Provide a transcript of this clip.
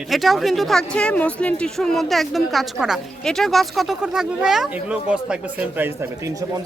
এটাও কিন্তু থাকছে মসলিন টিস্যুর মধ্যে একদম কাজ করা। এটার গজ কত করে থাকবে ভাইয়া? এগুলো গজ থাকবে সেম প্রাইস থাকবে 350।